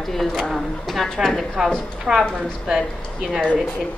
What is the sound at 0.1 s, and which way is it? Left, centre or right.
A woman's voice, centre.